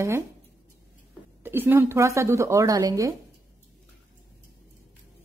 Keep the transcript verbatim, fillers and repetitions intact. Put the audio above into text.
है। तो इसमें हम थोड़ा सा दूध और डालेंगे।